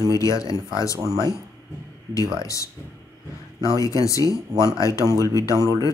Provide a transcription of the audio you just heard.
Media and files on my device. Now you can see one item will be downloaded.